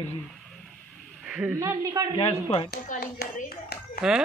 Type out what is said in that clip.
मैं निकल रही गैस तो है। कॉलिंग कर रही है। हैं?